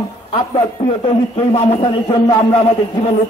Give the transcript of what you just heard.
আপনার প্রিয় দৌহিত্র ইমাম হোসেনের জন্য আমরা আমাদের জীবন।